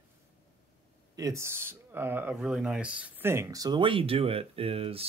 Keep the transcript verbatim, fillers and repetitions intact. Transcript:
It's uh, a really nice thing. So the way you do it is